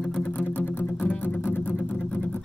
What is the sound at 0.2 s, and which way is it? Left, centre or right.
Music, left.